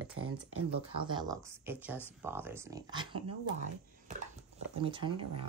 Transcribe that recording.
Tint, and look how that looks. It just bothers me. I don't know why, but let me turn it around.